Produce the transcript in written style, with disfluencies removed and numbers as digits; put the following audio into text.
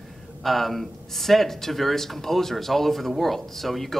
said to various composers all over the world. So you go